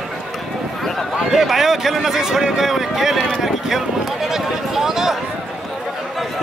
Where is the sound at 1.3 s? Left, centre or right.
Centre.